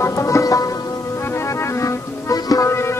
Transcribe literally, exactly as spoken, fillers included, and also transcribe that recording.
(no speech)